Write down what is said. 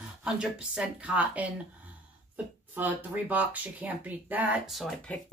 100% cotton for $3. You can't beat that. So I picked